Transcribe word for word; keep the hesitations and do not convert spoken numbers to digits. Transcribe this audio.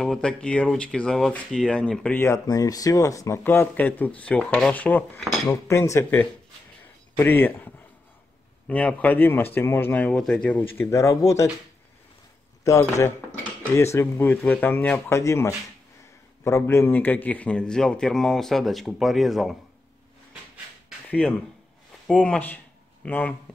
Вот такие ручки заводские, они приятные, все, с накаткой тут все хорошо. Но в принципе при необходимости можно и вот эти ручки доработать. Также, если будет в этом необходимость, проблем никаких нет. Взял термоусадочку, порезал. Фен в помощь нам.